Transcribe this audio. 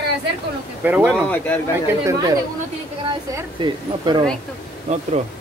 Agradecer con lo que Pero bueno, hay que entender. Uno tiene que agradecer. Sí, no, pero nosotros.